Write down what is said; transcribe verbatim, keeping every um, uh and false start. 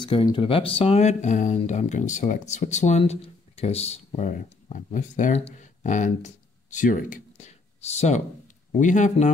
Going to the website, and I'm going to select Switzerland because where I live there, and Zurich. So we have now